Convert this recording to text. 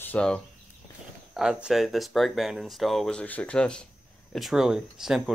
So I'd say this brake band install was a success. It's really simple.